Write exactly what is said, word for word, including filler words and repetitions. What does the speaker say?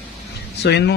So yun mga